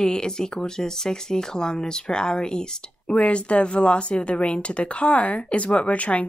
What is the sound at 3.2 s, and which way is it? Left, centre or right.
A woman's voice, left.